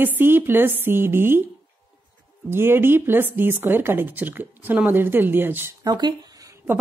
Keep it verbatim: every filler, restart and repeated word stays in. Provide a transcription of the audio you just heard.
A C plus C D A D plus D square கிடைச்சிருக்கு. So நம்ம அதை எடுத்து எழுதியாச்சு. ஓகே. இப்போ.